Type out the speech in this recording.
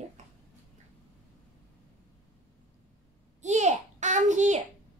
Yeah, I'm here.